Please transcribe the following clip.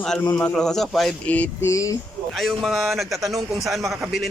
Almond mga kalakwaso, 580. Ay, yung mga nagtatanong kung saan makakabili.